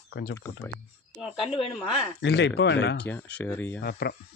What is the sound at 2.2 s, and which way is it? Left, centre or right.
Speech, left.